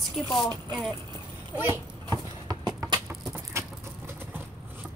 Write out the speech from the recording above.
Basketball in it. Wait.